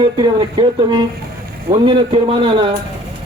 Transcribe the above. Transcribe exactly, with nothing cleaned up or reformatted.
ಹೇಳ್ತೀರಿ ಅದನ್ನ ಕೇಳ್ತೀವಿ. ಮುಂದಿನ ತೀರ್ಮಾನನ.